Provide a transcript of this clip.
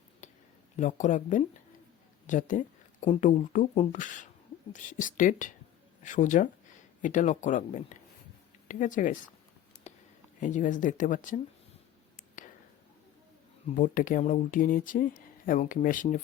লক্ষ্য রাখবেন যাতে কোনটা উল্টো কোনটা স্ট্রেট সোজা, এটা লক্ষ্য রাখবেন। ঠিক আছে গাইস, এই যে গাইস দেখতে পাচ্ছেন বোর্ডটাকে আমরা উল্টিয়ে নিয়েছি এবং কি মেশিনের।